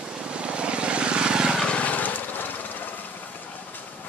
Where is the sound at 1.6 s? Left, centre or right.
Left.